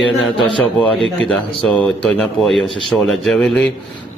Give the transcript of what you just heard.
Yan na to po adik kita. So ito na po yung sa Sola Jewelry.